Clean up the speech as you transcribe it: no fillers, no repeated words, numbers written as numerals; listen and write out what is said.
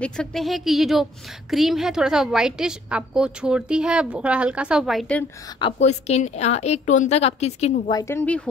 देख सकते हैं कि ये जो क्रीम है थोड़ा सा वाइटिश आपको छोड़ती है, थोड़ा हल्का सा वाइटन आपको स्किन, एक टोन तक आपकी स्किन वाइटन भी हो।